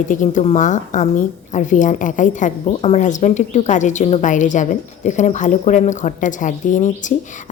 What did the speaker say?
এতে কিন্তু মা, আমি আর ভিহান একাই থাকবো। আমার হাজব্যান্ড একটু কাজের জন্য বাইরে যাবেন। তো এখানে ভালো করে আমি ঘরটা ঝাড় দিয়ে নিচ্ছি।